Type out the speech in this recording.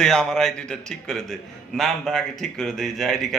আমার আইডিটা ঠিক করে দে, নামটা আগে ঠিক করে দে, যে আইডি।